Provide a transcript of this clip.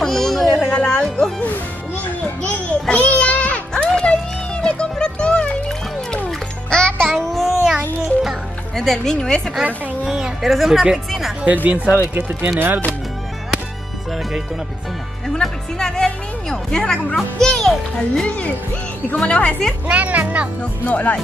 Cuando uno le regala algo. ¡Ay, la Gigi le compró todo al niño! Es del niño ese, pero es una piscina. Él bien sabe que este tiene algo, mi. Sabe que ahí está una piscina. Es una piscina del niño. ¿Quién se la compró? Gigi. Ay, Gigi. ¿Y cómo le vas a decir? No, no, no. No, no, la